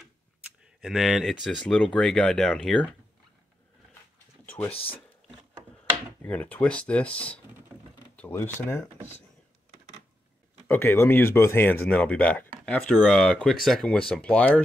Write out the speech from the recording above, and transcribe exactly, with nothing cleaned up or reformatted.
And then it's this little gray guy down here. Twist. You're gonna twist this to loosen it. Let's see. Okay, let me use both hands and then I'll be back. After a quick second with some pliers,